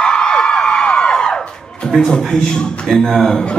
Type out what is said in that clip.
I've been so patient in.